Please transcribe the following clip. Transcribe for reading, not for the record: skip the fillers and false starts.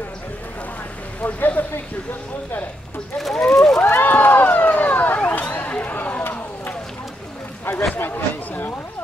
Forget the picture, just look at it. Forget the picture. I rest my case now.